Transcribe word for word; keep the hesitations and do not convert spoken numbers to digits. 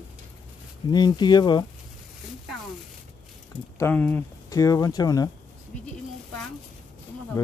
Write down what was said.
Ini inti apa? Kentang. Kentang kira macam mana? Sebiji lima upang. Semua sama.